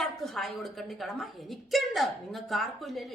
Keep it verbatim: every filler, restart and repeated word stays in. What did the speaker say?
Hi കൊടുക്കേണ്ട കടമ എനിക്കുണ്ട്. നിങ്ങൾക്ക് ആർക്കും ഇല്ലല്ലോ.